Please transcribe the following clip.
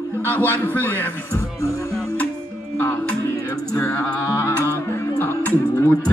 A one Flames. A Flames Rock. A who.